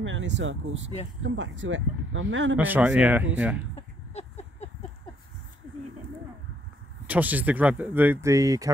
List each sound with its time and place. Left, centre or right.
0.0 s speech: right
2.5 s speech: centre
4.1 s a sound: left
7.1 s speech: centre